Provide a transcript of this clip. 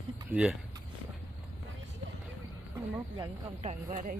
Yeah. Mai mốt dẫn con Trần qua đây.